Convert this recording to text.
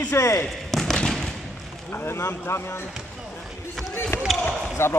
Bliżej! Ale nam Damian. Zabrał.